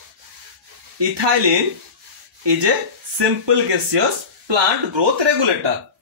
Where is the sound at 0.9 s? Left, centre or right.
Right.